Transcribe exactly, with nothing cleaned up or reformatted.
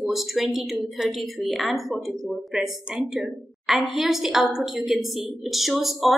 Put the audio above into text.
Was twenty-two, thirty-three and forty-four. Press enter. And here's the output. You can see it shows all.